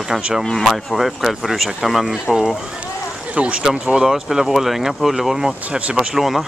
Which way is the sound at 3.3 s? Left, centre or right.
Right.